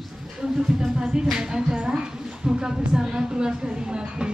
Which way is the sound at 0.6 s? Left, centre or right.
Centre.